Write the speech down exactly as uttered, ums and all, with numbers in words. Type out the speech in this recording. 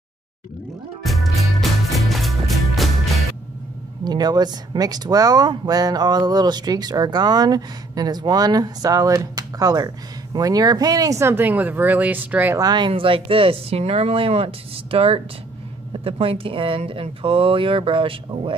You know it's mixed well when all the little streaks are gone and it's one solid color. When you're painting something with really straight lines like this, you normally want to start at the pointy end and pull your brush away.